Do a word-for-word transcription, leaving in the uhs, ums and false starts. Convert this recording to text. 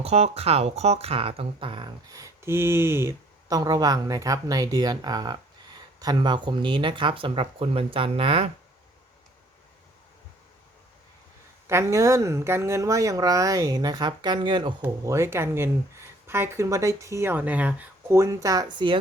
ข้อเข่าข้อขาต่างๆ ที่ต้องระวังนะครับในเดือนอ ธันวาคมนี้นะครับสำหรับคนวันจันทร์นะ การเงินการเงินว่าอย่างไรนะครับ การเงินโอ้โหการเงินไพ่ขึ้นว่าได้เที่ยวนะฮะคุณจะเสีย